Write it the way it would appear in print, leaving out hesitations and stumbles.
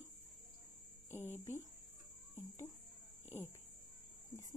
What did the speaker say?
AB into AB. This.